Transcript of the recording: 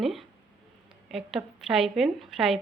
একটা fry pan.